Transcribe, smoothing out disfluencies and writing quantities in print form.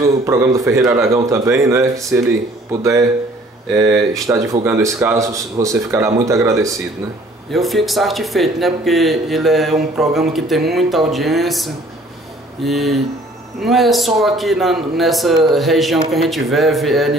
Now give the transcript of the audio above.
O programa do Ferreira Aragão também, né? Que se ele puder estar divulgando esse caso, você ficará muito agradecido, né? Eu fico satisfeito, né? Porque ele é um programa que tem muita audiência e não é só aqui nessa região que a gente vive, é.